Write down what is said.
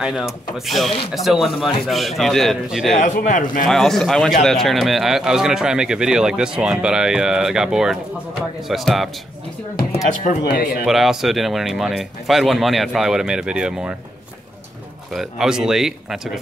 I know, but still, I still won the money though. That's all that You did. matters. You did. Yeah, that's what matters, man. I went to that tournament. I was gonna try and make a video like this one, but I got bored, so I stopped. That's perfectly understandable. But I also didn't win any money. If I had won money, I probably would have made a video more. But I was late, and I took a